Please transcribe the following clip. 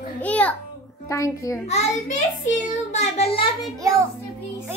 Yeah. Thank you. I'll miss you, my beloved masterpiece.